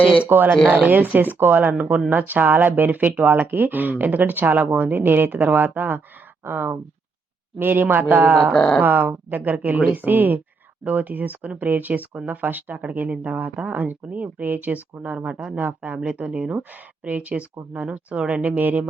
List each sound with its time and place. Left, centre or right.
0.3 s speech: right
8.5 s speech: centre
8.8 s speech: right